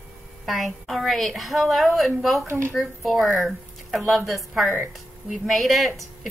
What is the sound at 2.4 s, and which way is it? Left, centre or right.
Speech, right.